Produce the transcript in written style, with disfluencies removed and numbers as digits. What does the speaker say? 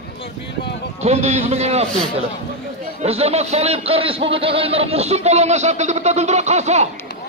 To'nda 100 ming olib keldi. Rizamat Soliyevga respublika g'aynari Muhsin polvonga shaqildi bitta guldiroq qarsak.